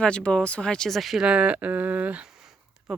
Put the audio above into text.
Bo słuchajcie, za chwilę po